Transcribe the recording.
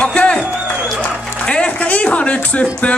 Okei. Ei ehkä ihan yksi yhteen.